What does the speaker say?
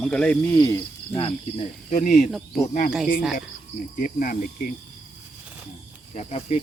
มันก็เลยมีน้ำกินได้ตัวนี้ดูดน้ำเก่งครับนี่เก็บน้ำได้เก่ง จากแอฟริ